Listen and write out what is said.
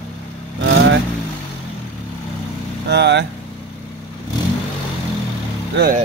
Nej. Nej. Nej.